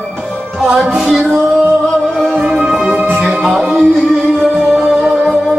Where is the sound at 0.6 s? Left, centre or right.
Centre.